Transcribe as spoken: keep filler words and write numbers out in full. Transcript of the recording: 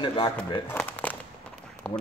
It back a bit.